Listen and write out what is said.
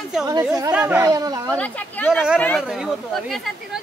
Donde yo estaba. Ya no la agarro. Yo la agarro y la revivo todavía.